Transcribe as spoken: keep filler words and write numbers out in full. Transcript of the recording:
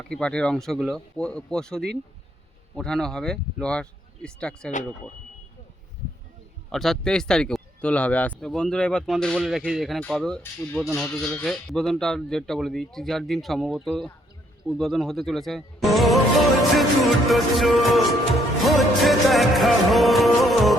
বাকি পাটের অংশগুলো পরশু দিন ওঠানো হবে লোহার স্ট্রাকচারের ওপর, অর্থাৎ তেইশ তারিখে তোলা হবে। আজ তো বন্ধুরা, এবার তোমাদের বলে রাখি যে এখানে কবে উদ্বোধন হতে চলেছে। উদ্বোধনটার ডেটটা বলে দিই, চার দিন সম্ভবত উদ্বোধন হতে চলেছে। হচ্ছে দুটো চোখ, হচ্ছে দেখা হোক।